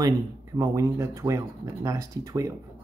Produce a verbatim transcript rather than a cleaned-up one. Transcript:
Come on, we need that twelve, that nasty twelve.